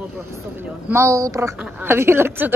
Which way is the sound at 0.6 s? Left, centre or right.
Centre.